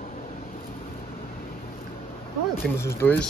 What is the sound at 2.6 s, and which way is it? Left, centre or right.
Speech, centre.